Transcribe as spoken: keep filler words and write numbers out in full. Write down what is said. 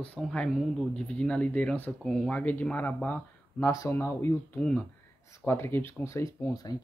São Raimundo dividindo a liderança com o Águia de Marabá, Nacional e o Tuna. As quatro equipes com seis pontos.